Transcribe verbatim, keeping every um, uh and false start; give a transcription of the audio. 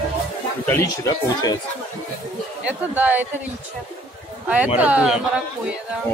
Это личи, да, получается? Это да, это личи. А это маракуйя, да.